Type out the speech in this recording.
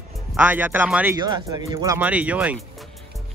Ah, ya está el amarillo, dásela que llegó el amarillo, ven.